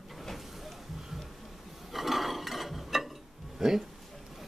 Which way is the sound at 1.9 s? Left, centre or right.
Centre.